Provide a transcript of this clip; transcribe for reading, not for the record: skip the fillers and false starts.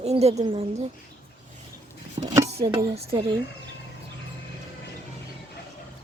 İndirdim ben de. Size de göstereyim.